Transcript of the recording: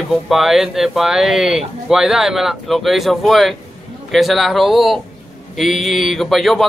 Para él guardármela, lo que hizo fue que se la robó y pues yo.